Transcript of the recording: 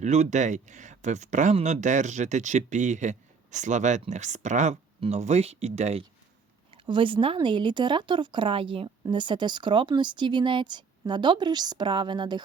Людей. Ви вправно держите чепіги славетних справ, нових ідей. Ви знаний літератор в краї, несете скромності вінець, на добрі ж справи надихаєте.